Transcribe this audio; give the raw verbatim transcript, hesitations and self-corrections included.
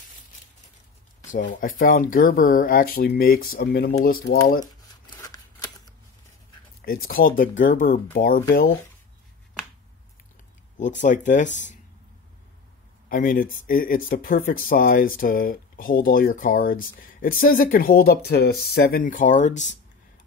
So I found Gerber actually makes a minimalist wallet. It's called the Gerber Barbill. Looks like this. I mean, it's it, it's the perfect size to hold all your cards. It says it can hold up to seven cards.